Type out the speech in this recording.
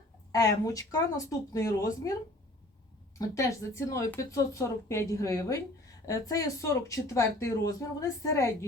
Емочка, наступний розмір. Теж за ціною 545 гривень. Це є 44 розмір, вони середньої.